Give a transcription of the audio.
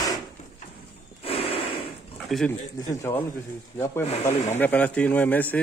Dice el chaval que si ya puede montarle. No, hombre, apenas tiene 9 meses.